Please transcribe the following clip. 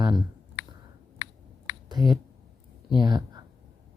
ร test เนี่ยฮะ